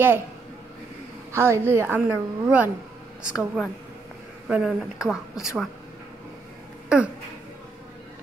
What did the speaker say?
Yay. Hallelujah. I'm gonna run. Let's go run. Run, run, run. Come on, let's run.